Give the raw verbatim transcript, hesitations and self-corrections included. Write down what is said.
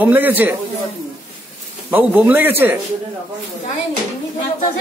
Bomb লেগেছে বাবু, bomb লেগেছে।